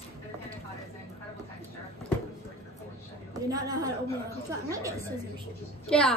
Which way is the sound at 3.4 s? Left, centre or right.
Centre.